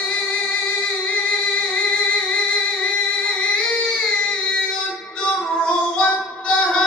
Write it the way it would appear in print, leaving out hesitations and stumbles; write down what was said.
الدر والذهب.